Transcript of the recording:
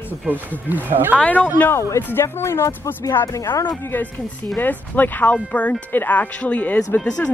Supposed to be happening. I don't know. It's definitely not supposed to be happening. I don't know if you guys can see this, like how burnt it actually is, but this is